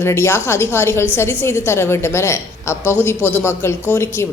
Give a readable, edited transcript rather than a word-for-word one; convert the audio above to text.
உடனடியாக அதிகாரிகள் சரி செய்து தர வேண்டும் என அப்பகுதி பொதுமக்கள் கோரிக்கை.